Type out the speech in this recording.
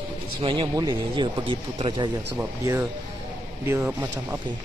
Sebenarnya boleh je pergi Putrajaya sebab dia macam apa ya?